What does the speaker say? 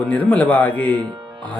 ನಿರ್ಮಲವಾಗಿ.